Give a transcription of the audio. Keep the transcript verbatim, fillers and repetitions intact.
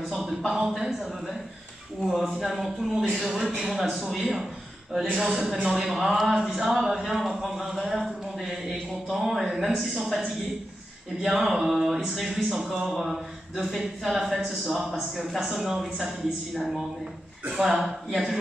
Une sorte de parenthèse à Vevey, où euh, finalement tout le monde est heureux, tout le monde a le sourire. Euh, les gens se prennent dans les bras, se disent « Ah bah viens, on va prendre un verre », tout le monde est, est content, et même s'ils sont fatigués, eh bien euh, ils se réjouissent encore euh, de fait, faire la fête ce soir, parce que personne n'a envie que ça finisse finalement. Mais voilà, il y a toujours